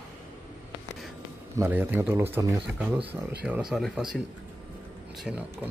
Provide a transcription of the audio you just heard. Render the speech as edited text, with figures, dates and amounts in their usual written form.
Vale, ya tengo todos los tornillos sacados. A ver si ahora sale fácil. Si no, con